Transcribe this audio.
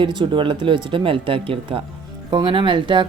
ഒരു ചുടുവെള്ളത്തിൽ വെച്ചിട്ട് മെൽറ്റാക്കി എടുക്കുക. അപ്പോൾ അങ്ങനെ മെൽറ്റാ.